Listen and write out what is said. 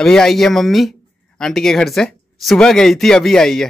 अभी आई है mummy aunty के घर से, सुबह गई थी, अभी आई है।